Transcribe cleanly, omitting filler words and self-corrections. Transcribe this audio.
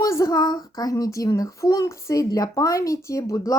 Мозга, когнитивных функций, для памяти. Будь ласка.